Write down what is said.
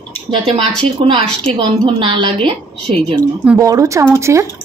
যাতে মাছের কোনো আষ্টে গন্ধ না লাগে সেই জন্য। বড় চামচের।